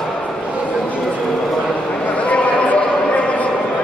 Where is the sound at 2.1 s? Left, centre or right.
Left.